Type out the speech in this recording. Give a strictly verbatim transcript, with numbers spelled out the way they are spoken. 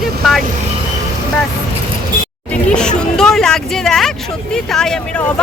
বাড়ি, ব্যাস। কি সুন্দর লাগছে দেখ, সত্যি তাই আমি অবাক।